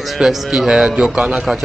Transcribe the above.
Express की है जो काना।